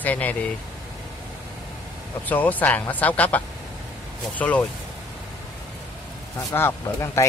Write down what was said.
Xe này thì hộp số sàn nó 6 cấp à, một số lùi. Nó có học đỡ găng tay.